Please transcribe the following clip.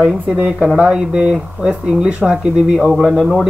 Science ಇದೆ, ಕನ್ನಡ ಇದೆ, S English ಹಾಕಿದ್ದೀವಿ. ಅವುಗಳನ್ನು ನೋಡಿ.